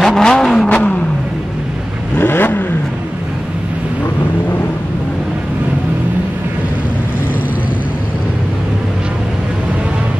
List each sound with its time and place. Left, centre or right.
0.0 s vehicle: centre
2.1 s vehicle: left